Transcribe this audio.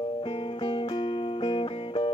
(no speech)